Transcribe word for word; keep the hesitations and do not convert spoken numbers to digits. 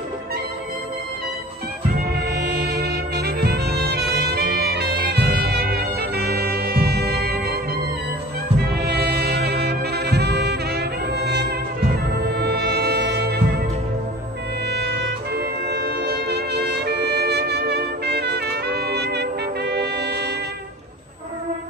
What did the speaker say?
(no speech)